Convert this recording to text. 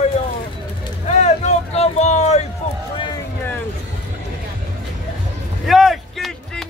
É, nunca mais, fofinhas. E acho que isto.